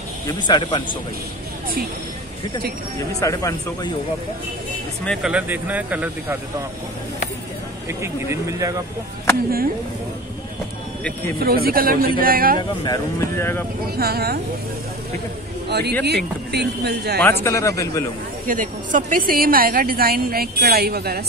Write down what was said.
ये भी 550 का ही है। ठीक है। ठीक है, ये भी 550 का ही होगा आपका। इसमें कलर देखना है, कलर दिखा देता हूँ आपको। एक एक ग्रीन मिल जाएगा आपको, एक ये फिरोजी कलर मिल जाएगा, मैरून मिल जाएगा आपको। हाँ हाँ। ठीक है। और ये पिंक मिल जाएगा। 5 कलर अवेलेबल होंगे। ये देखो सब पे सेम आएगा डिजाइन, एक कढ़ाई वगैरह।